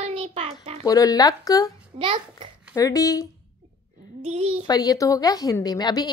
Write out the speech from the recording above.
नहीं पाता। बोलो लक लकड़ी। पर ये तो हो गया हिंदी में। अभी।